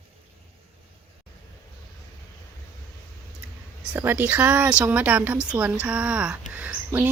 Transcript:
สวัสดีค่ะ ช่องมาดามทำสวนค่ะ มื้อนี้